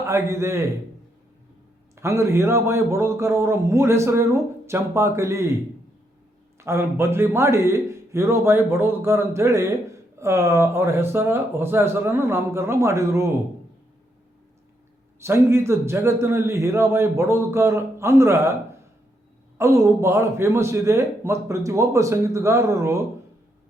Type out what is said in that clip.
ಆಗಿದೆ. ಹಂಗಾರೆ ಹೀರಾಬಾಯಿ ಬಡೋದ್ಕರ್ ಅವರ ಮೂಲ ಹೆಸರೇನು? ಚಂಪಾಕಲಿ. ಅದನ್ನು ಬದಲಿ ಮಾಡಿ ಹೀರಾಬಾಯಿ ಬಡೋದ್ಕರ್ ಅಂಥೇಳಿ ಅವರ ಹೊಸ ಹೆಸರನ್ನು ನಾಮಕರಣ ಮಾಡಿದರು. ಸಂಗೀತ ಜಗತ್ತಿನಲ್ಲಿ ಹೀರಾಬಾಯಿ ಬಡೋದ್ಕರ್ ಅಂದ್ರೆ ಅದು ಬಹಳ ಫೇಮಸ್ ಇದೆ ಮತ್ತು ಪ್ರತಿಯೊಬ್ಬ ಸಂಗೀತಗಾರರು.